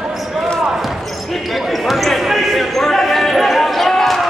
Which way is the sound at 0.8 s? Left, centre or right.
Centre.